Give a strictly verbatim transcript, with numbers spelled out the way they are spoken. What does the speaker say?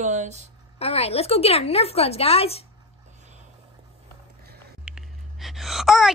Guns. All right, let's go get our Nerf guns, guys. All right.